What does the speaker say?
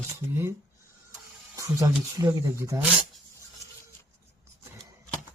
두 장이 출력이 됩니다.